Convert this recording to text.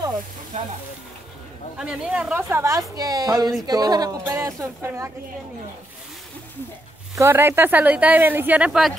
A mi amiga Rosa Vázquez, que Dios le recupere de su enfermedad que tiene. Correcto, saluditos y bendiciones por aquí.